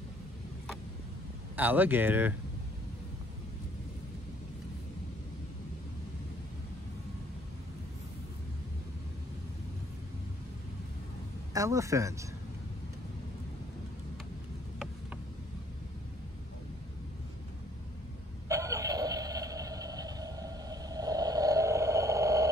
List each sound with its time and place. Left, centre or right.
1.6 s speech: centre
11.5 s speech: centre
18.5 s a sound: centre